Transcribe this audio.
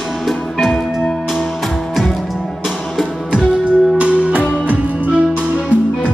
(no speech)